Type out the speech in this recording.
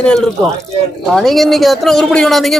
இருக்கும். நீங்க இன்னைக்கு எத்தனை உருப்படி கொண்டாந்தீங்க?